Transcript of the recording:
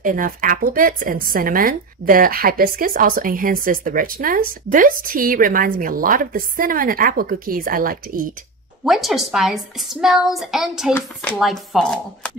Enough apple bits and cinnamon. The hibiscus also enhances the richness. This tea reminds me a lot of the cinnamon and apple cookies I like to eat. Winter Spice smells and tastes like fall.